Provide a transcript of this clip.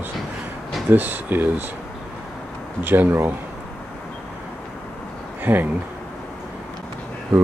This is General Heng, who